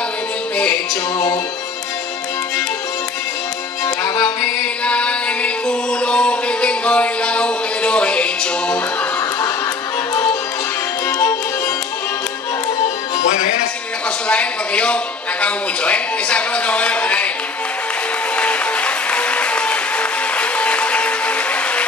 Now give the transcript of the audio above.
En el pecho. Clávamela en el culo que tengo el agujero hecho. Bueno, y ahora sí le dejo solo a él porque yo la cago mucho, ¿eh? Ese aplauso para él.